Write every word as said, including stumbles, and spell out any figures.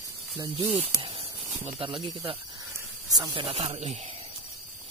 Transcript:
Lanjut. Sebentar lagi kita sampai datar eh.